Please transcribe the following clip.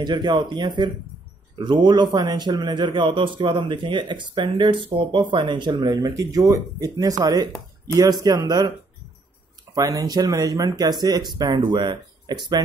क्या होती हैं, फिर role of financial manager क्या होता है, उसके बाद हम देखेंगे expanded scope of financial management की जो इतने सारे ईयर्स के अंदर फाइनेंशियल मैनेजमेंट कैसे एक्सपेंड हुआ है।